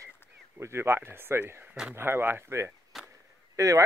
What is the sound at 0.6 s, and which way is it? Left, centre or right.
Speech, right.